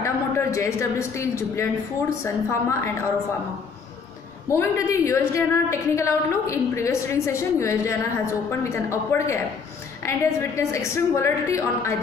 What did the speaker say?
Motor, JSW Steel, Jubilant Food, Sun Pharma and Auro Pharma. Moving to the USDINR technical outlook, in previous trading session, USDINR has opened with an upward gap and has witnessed extreme volatility on either